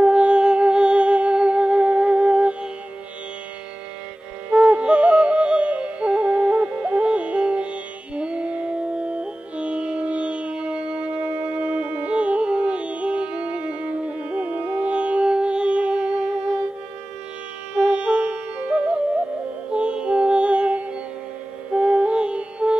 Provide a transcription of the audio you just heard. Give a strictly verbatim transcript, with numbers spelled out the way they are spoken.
(no speech)